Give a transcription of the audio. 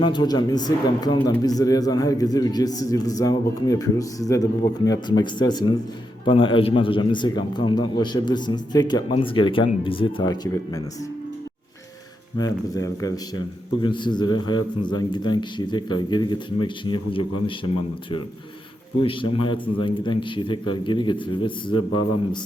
Ercüment Hocam Instagram kanalından bizlere yazan herkese ücretsiz yıldızname bakımı yapıyoruz. Sizler de bu bakımı yaptırmak isterseniz bana Ercüment Hocam Instagram kanalından ulaşabilirsiniz. Tek yapmanız gereken bizi takip etmeniz. Merhaba değerli kardeşlerim. Bugün sizlere hayatınızdan giden kişiyi tekrar geri getirmek için yapılacak olan işlemi anlatıyorum. Bu işlem hayatınızdan giden kişiyi tekrar geri getirir ve size bağlanmasını